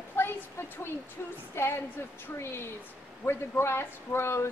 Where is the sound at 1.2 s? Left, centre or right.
Left.